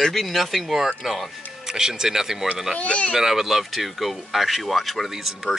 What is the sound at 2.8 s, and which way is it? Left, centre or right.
Speech, left.